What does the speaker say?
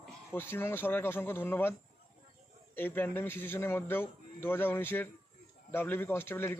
পশ্চিমবঙ্গ সরকারকে অসংখ্য ধন্যবাদ, এই প্যান্ডেমিক সিচুয়েশনের মধ্যেও 2019-এর ডাব্লিউবি কনস্টেবলের।